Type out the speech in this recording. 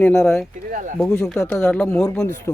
येणार आहे. बघू शकतो, आता झाडाला मोहर पण दिसतो.